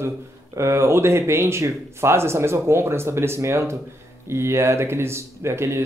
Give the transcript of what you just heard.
Ou de repente faz essa mesma compra no estabelecimento e é daqueles